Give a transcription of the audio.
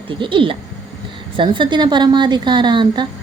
ಇಲ್ಲ. ಸಂಸತ್ತಿನ ಪರಮಾಧಿಕಾರ ಅಂತ.